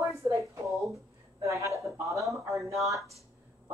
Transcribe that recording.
Colors that I pulled that I had at the bottom are not